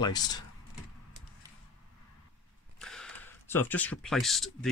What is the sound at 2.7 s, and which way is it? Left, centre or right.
Speech, centre.